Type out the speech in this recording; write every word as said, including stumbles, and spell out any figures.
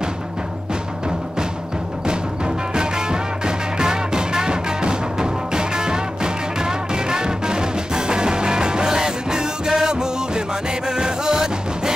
Well, there's a new girl moved in my neighborhood.